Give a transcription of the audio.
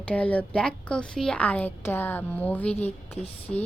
এটা হলো black coffee আর একটা মুভি দেখতেছি।